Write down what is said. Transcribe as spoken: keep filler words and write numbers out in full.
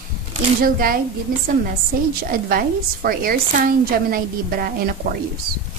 Angel Guide, give me some message, advice for air sign, Gemini, Libra, and Aquarius.